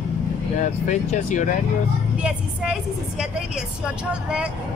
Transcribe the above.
Las fechas y horarios. 16, 17 y 18 de